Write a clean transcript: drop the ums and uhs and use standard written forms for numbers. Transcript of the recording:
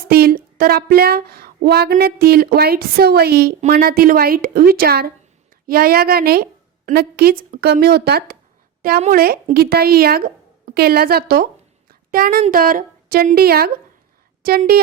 असतील तर आपल्या वागण्यातील वाईट सवयी, मनातील वाईट विचार या यागाने नक्कीच कमी होतात. त्यामुळे गीताई याग केला जातो. त्यानंतर चंडीयाग. चंडी.